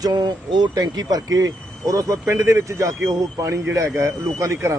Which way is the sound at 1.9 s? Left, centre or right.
Right.